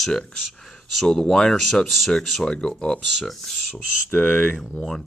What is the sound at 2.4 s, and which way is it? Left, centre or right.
Speech, centre.